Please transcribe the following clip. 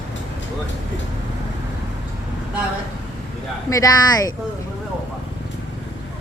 ได้ไหม ไม่ได้ ไม่ได้ เออมันไม่ออกอ่ะ